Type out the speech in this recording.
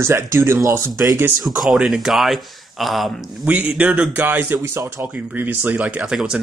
There's that dude in Las Vegas who called in a guy. They're the guys that we saw talking previously. Like, I think it was in